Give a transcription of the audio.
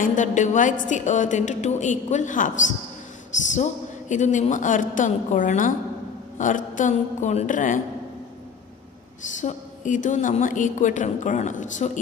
That divides the earth into two equal halves. So ಇದು ನಿಮ್ಮ earth ಅಂದ್ಕೊಳ್ಳೋಣ. Earth ಅಂದ್ಕೊಂಡ್ರೆ, so ಇದು ನಮ್ಮ ಈಕ್ವೇಟರ್ ಅಂದ್ಕೊಳ್ಳೋಣ. ಸೊ.